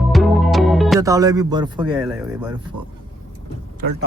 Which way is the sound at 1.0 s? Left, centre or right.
Centre.